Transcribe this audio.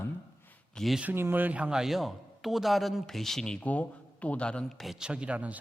예수님을 향하여 또 다른 배신이고 또 다른 배척이라는.